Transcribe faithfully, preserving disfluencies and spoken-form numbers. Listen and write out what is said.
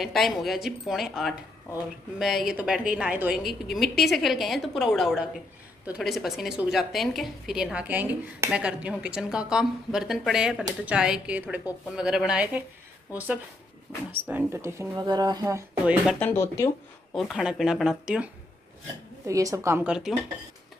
Time हो गया जी पौने आठ और मैं ये तो बैठ गई नहाए धोएंगी क्योंकि मिट्टी से खेल के आए हैं तो पूरा उड़ा उड़ा के, तो थोड़े से पसीने सूख जाते हैं इनके, फिर ये नहा के आएंगे। मैं करती हूँ किचन का काम, बर्तन पड़े हैं, पहले तो चाय के थोड़े पॉपकॉर्न वगैरह बनाए थे वो सब, हस्बैंड पे टिफ़िन वगैरह है, तो ये बर्तन धोती हूँ और खाना पीना बनाती हूँ, तो ये सब काम करती हूँ।